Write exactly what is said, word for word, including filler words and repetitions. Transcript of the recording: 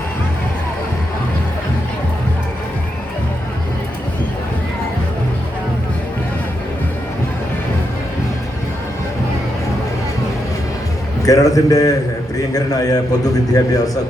കേരളത്തിന്റെ പ്രിയങ്കരനായ പൊതുവിദ്യാഭ്യാസ.